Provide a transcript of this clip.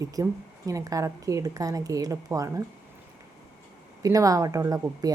ഇരിക്കും, ഇങ്ങനെ കറക്കി എടുക്കാനൊക്കെ എളുപ്പമാണ്. പിന്നെ വാവട്ടമുള്ള കുപ്പി.